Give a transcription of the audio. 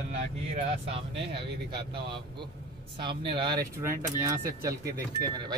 ये रहा सामने, अभी दिखाता हूँ आपको। सामने रहा रेस्टोरेंट। अब यहाँ से चल के देखते हैं मेरे भाई।